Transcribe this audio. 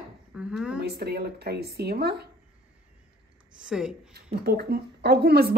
Uma estrela que tá em cima. Sei. Um pouco, algumas.